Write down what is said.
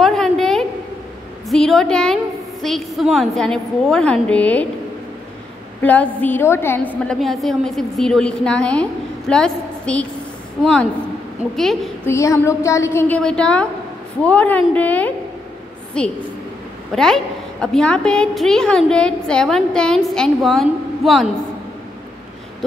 400 0 10 6 1, यानी 400 plus 0 tense, मतलब यहाँ से हमें सिर्फ 0 लिखना है, plus 6 1। Okay, तो ये हम लोग क्या लिखेंगे बेटा? 406, राइट। अब यहाँ पे 300 7 tens and 1 ones. तो